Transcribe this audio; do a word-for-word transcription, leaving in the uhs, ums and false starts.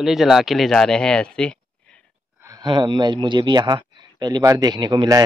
ले जला के ले जा रहे हैं ऐसे। हाँ, मैं मुझे भी यहाँ पहली बार देखने को मिला है।